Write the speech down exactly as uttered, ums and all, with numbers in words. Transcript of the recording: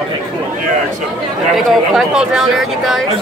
Big old pleco down there, you guys.